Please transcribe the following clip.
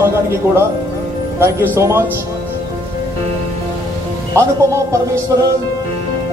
విభాగానికి కూడా thank you so much. Anupama Parameswaran.